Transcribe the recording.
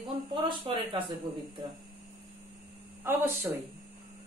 জীবন পরস্পরের কাছে পবিত্র। অবশ্যই।